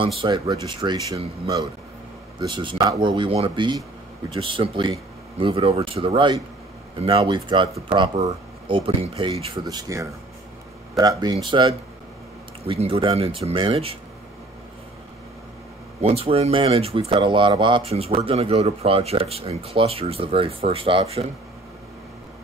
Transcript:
On-site registration mode. This is not where we want to be. We just simply move it over to the right, and now we've got the proper opening page for the scanner. That being said, we can go down into Manage. Once we're in Manage, we've got a lot of options. We're going to go to Projects and Clusters, the very first option.